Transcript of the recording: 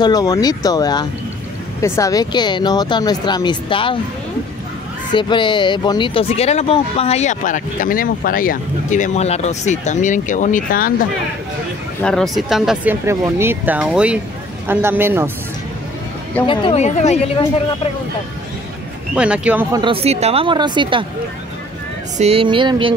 Es lo bonito, ¿verdad? Que sabes que nosotros, nuestra amistad siempre es bonito. Si quieren nos vamos más allá, para que caminemos para allá. Aquí vemos a la Rosita. Miren qué bonita anda. La Rosita anda siempre bonita. Hoy anda menos. Ya estuvo, ya se va. Yo le iba a hacer una pregunta. Bueno, aquí vamos con Rosita. Vamos, Rosita. Sí, miren bien.